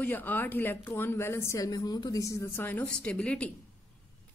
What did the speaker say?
या 8 electron valence shell में हों तो this is the sign of stability.